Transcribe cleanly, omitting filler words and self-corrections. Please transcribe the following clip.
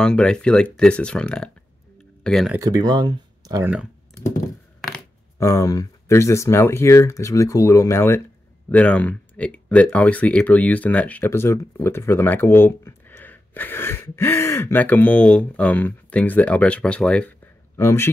But I feel like this is from that. Again, I could be wrong. I don't know. There's this mallet here, this really cool little mallet that that obviously April used in that episode for the Macamole things that Alberto brought to life. She